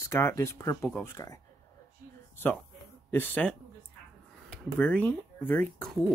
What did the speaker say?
Got this purple ghost guy. So, this set, very, very cool.